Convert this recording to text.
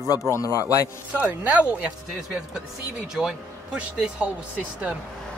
Rubber on the right way. So now what we have to do is we have to put the CV joint, push this whole system